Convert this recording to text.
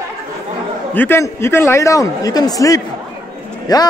You can lie down. You can sleep. Yeah.